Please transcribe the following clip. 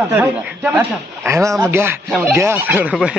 होइन, ग्यास।